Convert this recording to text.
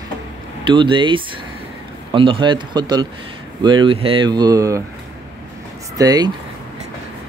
2 days on the hotel where we have stay.